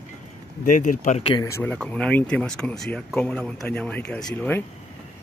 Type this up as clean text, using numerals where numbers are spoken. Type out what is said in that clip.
Desde el Parque Venezuela, Comuna 20, más conocida como la Montaña Mágica de Siloé.